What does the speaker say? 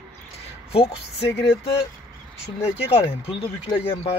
Fokus sekreti shundayki, qarang, pulni buklagan.